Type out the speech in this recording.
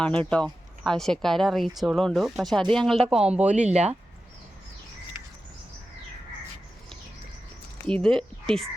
ആണ് കേട്ടോ. ആവശ്യക്കാരെ അറിയിച്ചോളുണ്ടു. പക്ഷെ അത് ഞങ്ങളുടെ കോമ്പോയിലില്ല. ഇത്.